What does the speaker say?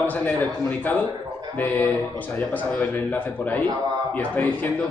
Vamos a leer el comunicado de, o sea, ya ha pasado el enlace por ahí y está diciendo.